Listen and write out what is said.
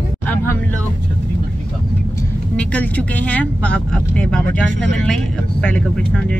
अब हम लोग निकल चुके हैं अपने बाबा जान से मिलने। अब पहले कब्रिस्तान जाएंगे।